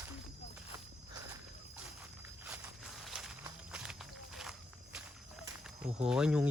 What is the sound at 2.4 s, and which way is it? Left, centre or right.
Walk, centre.